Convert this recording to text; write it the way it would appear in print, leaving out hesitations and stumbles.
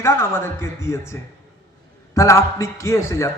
আমাদেরকে দিয়েছে। তাহলে আপনি কে এসে যাচ্ছেন?